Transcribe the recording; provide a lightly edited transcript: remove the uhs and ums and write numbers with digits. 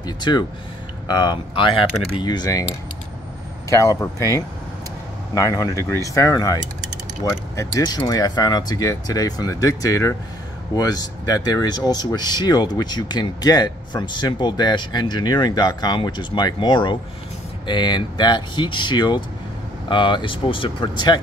You too. I happen to be using caliper paint, 900 degrees Fahrenheit. What additionally I found out to get today from the Dictator was that there is also a shield which you can get from simple-engineering.com, which is Mike Morrow, and that heat shield is supposed to protect.